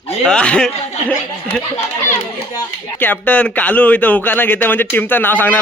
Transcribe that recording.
Captain कालू इथं हुकाना घेते, म्हणजे टीमचं नाव सांगणार.